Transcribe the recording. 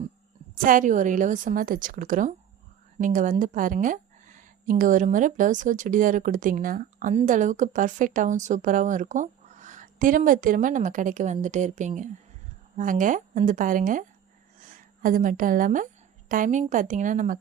சாரீ ஒரு இலவசமாக தைச்சி கொடுக்குறோம். நீங்கள் வந்து பாருங்கள். நீங்கள் ஒரு முறை ப்ளவுஸோ சுடிதாரோ கொடுத்தீங்கன்னா அந்த அளவுக்கு பர்ஃபெக்டாகவும் சூப்பராகவும் இருக்கும். திரும்ப திரும்ப நம்ம கடைக்கு வந்துகிட்டே இருப்பீங்க. வாங்க வந்து பாருங்கள். அது மட்டும் இல்லாமல் டைமிங் பார்த்தீங்கன்னா நம்ம